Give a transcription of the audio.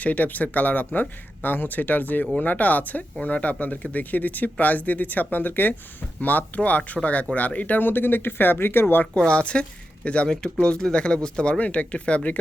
সেই টাইপসের কালার আপনার। না হচ্ছে এটার যে ওড়নাটা আছে, ওড়নাটা আপনাদেরকে দেখিয়ে দিচ্ছি। প্রাইস দিয়ে দিচ্ছি আপনাদেরকে মাত্র 800 টাকা করে। আর এটার মধ্যে কিন্তু একটি ফ্যাব্রিকের ওয়ার্ক করা আছে, এই যে আমি একটু ক্লোজলি দেখালে বুঝতে পারবেন, এটা একটি ফ্যাব্রিকের।